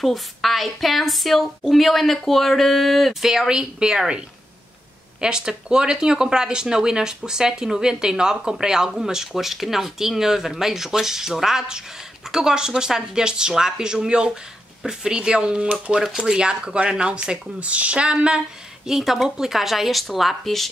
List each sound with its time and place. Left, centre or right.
0.0 s a woman's voice: centre
5.2 s speech: centre
18.9 s a woman's voice: centre